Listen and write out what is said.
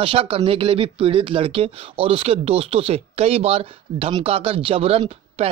नशा करने के लिए भी पीड़ित लड़के और उसके दोस्तों से कई बार धमकाकर जबरन।